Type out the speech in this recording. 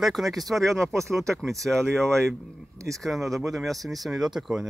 Rekao neke stvari odmah posle utakmice, ali iskreno da budem, ja se nisam ni dotakao.